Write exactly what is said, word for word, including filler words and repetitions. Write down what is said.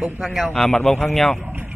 Bông khác nhau. À, mặt bông khác nhau.